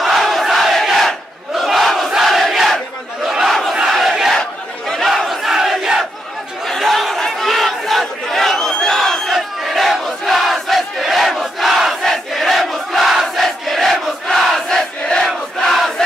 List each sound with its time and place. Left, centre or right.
0.0 s crowd: centre
3.3 s crowd: centre
3.9 s battle cry: centre
4.4 s a sound: centre
5.0 s battle cry: centre
5.5 s crowd: centre
6.6 s crowd: centre
7.2 s battle cry: centre
8.7 s crowd: centre
9.3 s crowd: centre
15.2 s a sound: centre